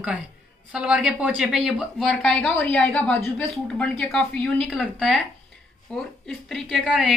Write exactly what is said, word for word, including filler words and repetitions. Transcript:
का है। सलवार के पोचे पे ये वर्क आएगा और ये आएगा बाजू पे। सूट बन के काफी यूनिक लगता है और इस तरीके का रहेगा।